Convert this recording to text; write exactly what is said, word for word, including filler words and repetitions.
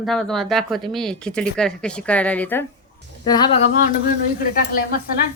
थांबा, तुम्हाला दाखवते मी खिचडी कर कशी करायला आली तर. तर हा बघा भावंड बहिणो, इकडे टाकलाय मसाला.